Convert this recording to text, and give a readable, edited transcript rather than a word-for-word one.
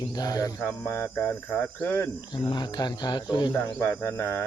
สิ่งใด จะทำมาการค้าขึ้น ทำมาการค้าขึ้น สมดังปรารถนา